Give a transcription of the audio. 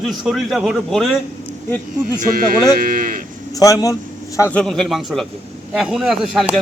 যদি শরীরটা ভরে ভরে একটু যদি শরীরটা বলে 6 মণ 6.5 মণ খালি মাংস লাগবে। এখনই আছে 4.5।